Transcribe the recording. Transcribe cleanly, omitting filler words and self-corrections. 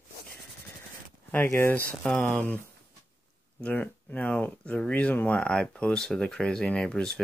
Hi guys, now the reason why I posted the Crazy Neighbors